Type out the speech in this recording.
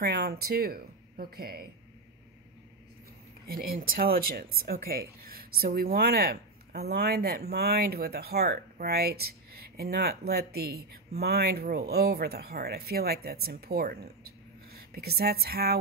Crown too. Okay. And intelligence. Okay. So we want to align that mind with the heart, right? And not let the mind rule over the heart. I feel like that's important because that's how